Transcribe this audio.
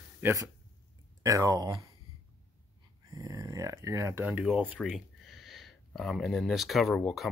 If at all. And yeah, you're gonna have to undo all three. And then this cover will come